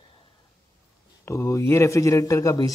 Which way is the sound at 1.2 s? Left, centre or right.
Centre.